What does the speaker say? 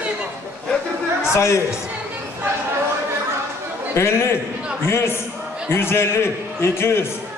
Sayıyoruz. 50, 100, 150, 200.